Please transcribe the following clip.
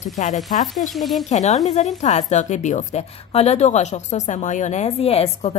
تو کره تفتش می‌دیم، کنار می‌ذاریم تا از داغی بیفته. حالا 2 قاشق سس مایونز، یه scoop.